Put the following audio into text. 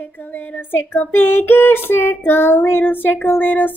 Circle, little circle, bigger circle, little circle, little.